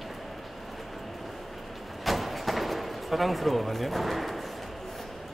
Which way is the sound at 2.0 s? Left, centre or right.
Centre.